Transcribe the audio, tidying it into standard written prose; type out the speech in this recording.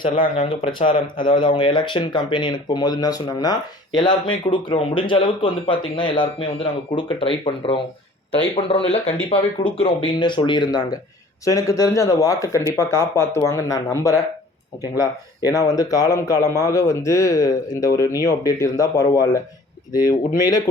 அங்கங்கே பிரச்சாரம், அதாவது அவங்க எலெக்ஷன் கம்பெனி எனக்கு போகும்போது என்ன சொன்னாங்கன்னா, எல்லாருக்குமே கொடுக்குறோம், முடிஞ்ச அளவுக்கு வந்து பார்த்திங்கன்னா எல்லாருக்குமே வந்து நாங்கள் கொடுக்க ட்ரை பண்ணுறோம்னு இல்லை, கண்டிப்பாகவே கொடுக்குறோம் அப்படின்னு சொல்லியிருந்தாங்க. ஸோ எனக்கு தெரிஞ்ச அந்த வாக்கை கண்டிப்பாக காப்பாற்றுவாங்கன்னு நான் நம்புகிறேன். ஓகேங்களா? ஏன்னா வந்து காலம் காலமாக வந்து இந்த ஒரு நியூ அப்டேட் இருந்தால் பரவாயில்ல. இது உண்மையிலே.